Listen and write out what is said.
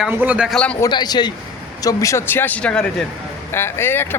আমগুলো দেখালাম ওটাই সেই 2486 টাকা রেটের। এই একটা।